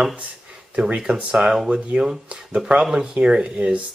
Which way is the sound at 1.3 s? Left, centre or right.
Centre.